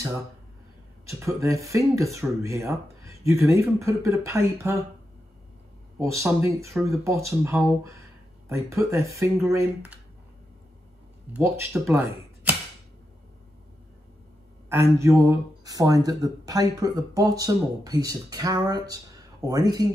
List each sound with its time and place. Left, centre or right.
1.0 s speech: centre
5.9 s speech: centre
11.3 s speech: centre
14.7 s speech: centre